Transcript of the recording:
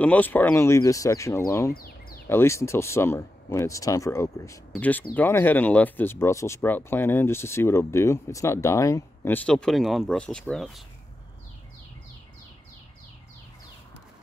For the most part, I'm going to leave this section alone, at least until summer when it's time for okras. I've just gone ahead and left this Brussels sprout plant in just to see what it'll do. It's not dying, and it's still putting on Brussels sprouts.